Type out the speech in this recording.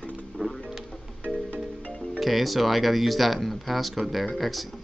Okay, so I got to use that in the passcode there. X.